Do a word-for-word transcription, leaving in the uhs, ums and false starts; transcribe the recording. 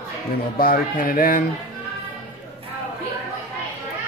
Then we'll bobby pin it in.